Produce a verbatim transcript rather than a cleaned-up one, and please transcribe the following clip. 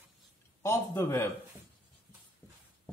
of the web.